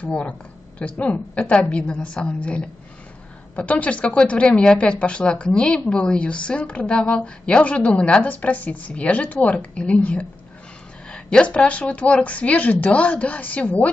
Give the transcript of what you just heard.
Творог. То есть, ну, это обидно на самом деле. Потом через какое-то время я опять пошла к ней, был ее сын продавал. Я уже думаю, надо спросить, свежий творог или нет. Я спрашиваю, творог свежий? Да, сегодня.